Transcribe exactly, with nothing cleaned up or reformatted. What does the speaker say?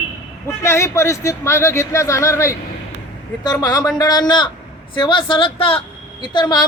कुठल्याही परिस्थितीत मागं घेतल्या जाणार नाही. इतर महामंडळांना सेवा सलगता इतर महा.